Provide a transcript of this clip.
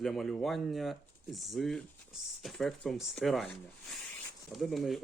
Для малювання з ефектом стирання. А де до неї?